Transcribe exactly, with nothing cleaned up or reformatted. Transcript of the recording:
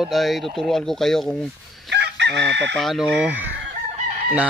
Ay tuturuan ko kayo kung uh, paano na.